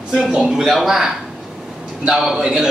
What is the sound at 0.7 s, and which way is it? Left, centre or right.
Speech, centre.